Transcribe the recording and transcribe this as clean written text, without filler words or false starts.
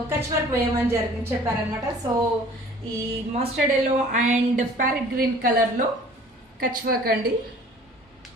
Kutch work వేయమని చెప్పారనమాట. So ఈ mustard yellow and parrot green కలర్లో కచ్ వర్క్ అండి.